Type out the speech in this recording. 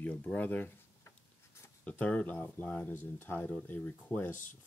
Your Brother. The third outline is entitled A Request.